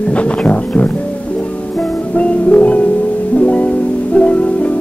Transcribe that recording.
This is Charles Jordan.